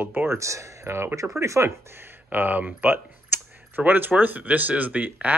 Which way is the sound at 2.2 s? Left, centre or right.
Right.